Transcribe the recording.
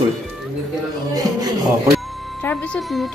তাৰপিছত।